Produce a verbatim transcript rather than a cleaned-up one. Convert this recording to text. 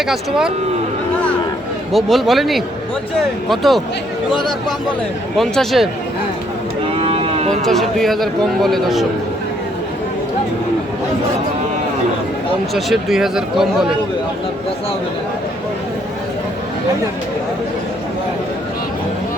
Customer বল বলেনি কত? দু হাজার কম বলে। পঞ্চাশের পঞ্চাশের দুই হাজার কম বলে দর্শক, পঞ্চাশের দুই হাজার কম বলে। আপনার বেচা হবে না।